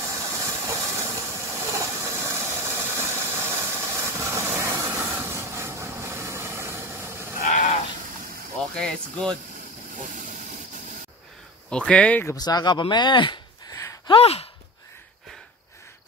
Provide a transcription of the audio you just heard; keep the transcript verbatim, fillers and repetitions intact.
Ah, okay, it's good. Okay, kapasaka pa me. Ha.